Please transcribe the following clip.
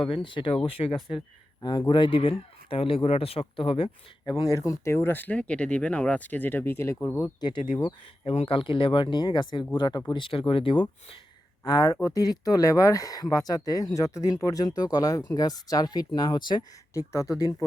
পাবেন সেটা অবশ্যই গাছের গোড়ায় দিবেন, তাহলে গোড়াটা শক্ত হবে। এবং এরকম তেউর আসলে কেটে দিবেন। আমরা আজকে যেটা বিকেলে করব কেটে দিব এবং কালকে লেবার নিয়ে গাছের গোড়াটা পরিষ্কার করে দিব। আর অতিরিক্ত লেবার বাঁচাতে যতদিন পর্যন্ত কলা গাছ 4 ফিট না হচ্ছে ঠিক ততদিন।